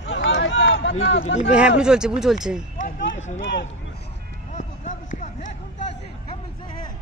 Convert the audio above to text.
হ্যাঁ, ব্লু চলছে, ব্লু চলছে।